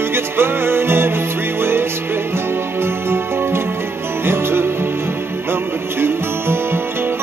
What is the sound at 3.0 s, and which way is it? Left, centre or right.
Music, right.